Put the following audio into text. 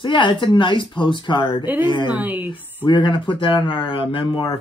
So yeah, it's a nice postcard. It is nice. We are going to put that on our memoir.